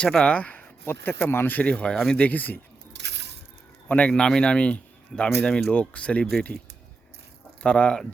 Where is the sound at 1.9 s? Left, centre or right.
Centre.